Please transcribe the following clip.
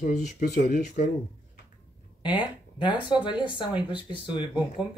As especiarias ficaram... É? Dá a sua avaliação aí para as pessoas. Bom, como